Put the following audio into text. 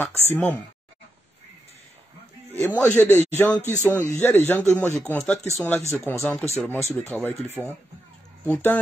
maximum. Et moi, j'ai des gens que moi je constate qui sont là, qui se concentrent seulement sur le travail qu'ils font. Pourtant,